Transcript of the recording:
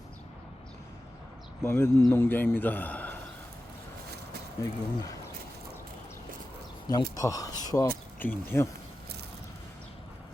맘에 드는 농장입니다. 여기 오늘 양파 수확 중인데요.